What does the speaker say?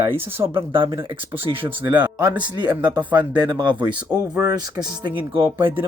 Sa sobrang dami ng expositions nila. Honestly, I'm not a fan din ng mga voice-overs kasi sa tingin ko pwede.